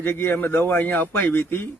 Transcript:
જગ્યાએ અમે દવા અહીંયા અપાવી હતી.